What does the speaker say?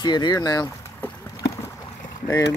Shit here now. They